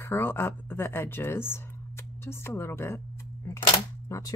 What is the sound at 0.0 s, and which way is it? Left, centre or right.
A woman's voice, left.